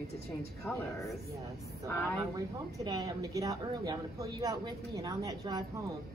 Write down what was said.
To change colors. Yes. So on my way home today, I'm going to get out early. I'm going to pull you out with me, and on that drive home,